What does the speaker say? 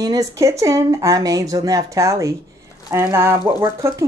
Nina's Kitchen. I'm Angel Naftali, and what we're cooking